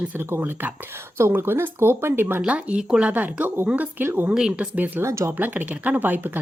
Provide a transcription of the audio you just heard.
இருக்குது உங்களுக்கு. ஸோ உங்களுக்கு வந்து ஸ்கோப் அண்ட் டிமாண்ட்லாம் ஈக்குவலாக தான் இருக்குது. உங்கள் ஸ்கில், உங்கள் இன்ட்ரெஸ்ட் பேஸில் தான் ஜாப்லாம் கிடைக்கிறதுக்கான வாய்ப்புகள்.